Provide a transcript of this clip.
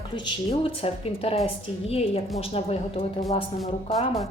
Ключів. Це в Пінтересті є, як можна виготовити власними руками.